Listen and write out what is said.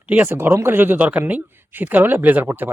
ঠিক আছে? গরমকালে যদিও দরকার নেই, শীতকাল হলে ব্লেজার পরতে পারেন।